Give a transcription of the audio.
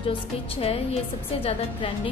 जो स्टिच है ये सबसे ज़्यादा ट्रेंडिंग।